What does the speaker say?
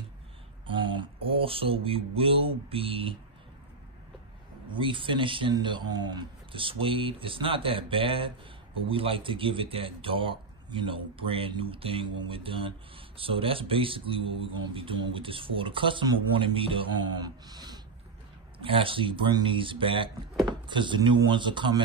Also, we will be refinishing the suede. It's not that bad, but we like to give it that dark, you know, brand new thing when we're done. So that's basically what we're going to be doing with this four. The customer wanted me to actually bring these back because the new ones are coming.